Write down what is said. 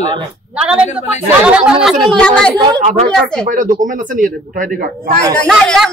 আধাৰ card কিবা এটা document আছে নেকি ইয়াতে? Voter ID card? নাই।